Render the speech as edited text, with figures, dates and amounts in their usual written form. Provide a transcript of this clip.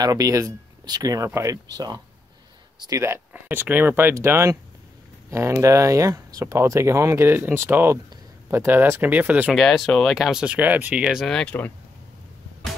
That'll be his screamer pipe, so let's do that. Screamer pipe's done, and yeah, so Paul will take it home and get it installed. But that's going to be it for this one, guys. So like, comment, subscribe. See you guys in the next one.